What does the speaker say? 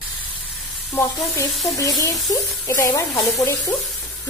মশলার পেস্টটা দিয়ে দিয়েছি, এটা এবার ভালো করে একটু।